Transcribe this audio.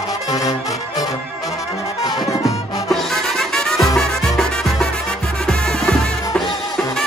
(no speech)